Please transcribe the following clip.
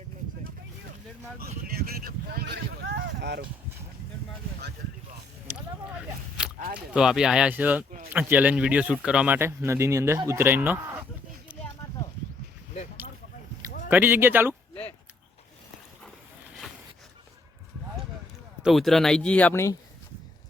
સારું. તો આપણે આવ્યા છે challenge video shoot કરવા માટે નદીની અંદર ઉત્તરાયણનો. કઈ જગ્યા ચાલુ? તો ઉત્તરાયણ આવી ગઈ છે આપણી.